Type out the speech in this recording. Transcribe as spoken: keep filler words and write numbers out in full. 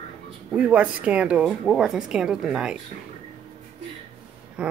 We watch Scandal. We're watching Scandal tonight.